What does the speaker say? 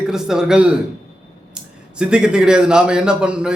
கிறிஸ்தவர்கள் சிந்திக்கிறது கிடையாது. நாம என்ன பண்ண,